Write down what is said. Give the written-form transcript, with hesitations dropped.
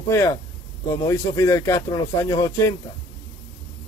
Europea, como hizo Fidel Castro en los años 80.